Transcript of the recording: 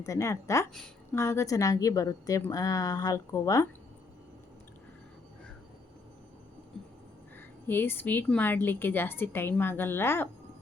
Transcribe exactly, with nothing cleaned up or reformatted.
ಅಂತಲೇ ಅರ್ಥ. ಆಗ ಚೆನ್ನಾಗಿ ಬರುತ್ತೆ ಹಾಲ್ಕೋವಾ. ಈ ಸ್ವೀಟ್ ಮಾಡಲಿಕ್ಕೆ ಜಾಸ್ತಿ ಟೈಮ್ ಆಗಲ್ಲ.